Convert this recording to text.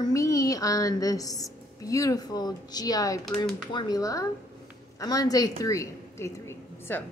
For me, on this beautiful GI Broom formula, I'm on day three. Day three. So.